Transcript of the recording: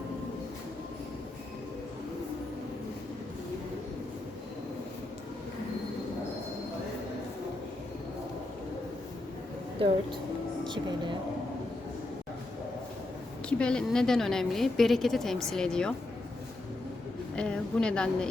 4. Kibele. Kibele neden önemli? Bereketi temsil ediyor. Bu nedenle.